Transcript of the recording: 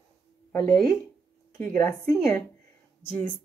Olha aí, que gracinha! De